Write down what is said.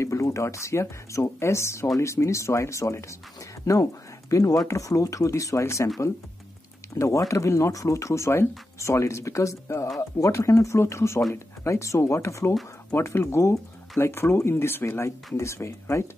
Blue dots here. So S solids means soil solids. Now when water flow through the soil sample, the water will not flow through soil solids because water cannot flow through solid, right? So water will go like flow in this way, like in this way, right?